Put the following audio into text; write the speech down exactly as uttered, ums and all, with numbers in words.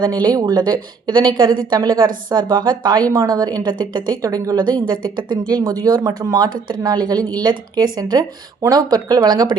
நிலை உள்ளது. இதனை கருதி தமிழக அரசு சார்பாக தாயுமானவர் என்ற திட்டத்தை தொடங்கியுள்ளது. இந்த திட்டத்தின் கீழ் முதியோர் மற்றும் மாற்றுத்திறனாளிகளின் இல்லத்திற்கே சென்று உணவுப் பொருட்கள் வழங்கப்படுகிறது.